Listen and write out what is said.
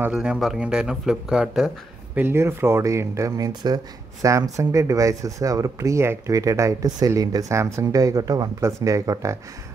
അതിൽ ഞാൻ പറഞ്ഞിട്ടുണ്ടായിരുന്നു ഫ്ലിപ്കാർട്ട് വലിയൊരു ഫ്രോഡ് ചെയ്യുന്നുണ്ട്. മീൻസ് സാംസങ്ങിന്റെ ഡിവൈസസ് അവർ പ്രീ ആക്ടിവേറ്റഡ് ആയിട്ട് സെൽ ചെയ്യുന്നുണ്ട്. സാംസങ്ങിന്റെ ആയിക്കോട്ടെ വൺ പ്ലസിന്റെ ആയിക്കോട്ടെ.